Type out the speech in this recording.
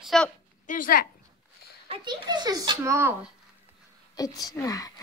So there's that. I think this is small. It's not.